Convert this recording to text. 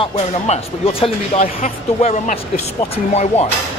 Wearing a mask, but you're telling me that I have to wear a mask if spotting my wife.